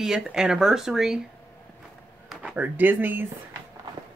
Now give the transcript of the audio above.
Anniversary, or Disney's.